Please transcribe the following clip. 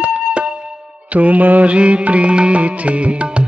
তোমারি প্রীতি।